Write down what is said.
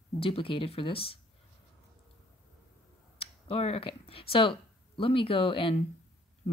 duplicated for this. Or, okay, so let me go and